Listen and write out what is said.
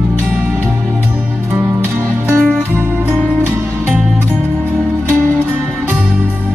(no speech)